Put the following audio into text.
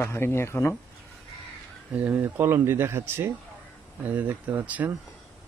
হয়নি এখনো। এই যে আমি কলমটি দেখাচ্ছি, এই যে দেখতে পাচ্ছেন।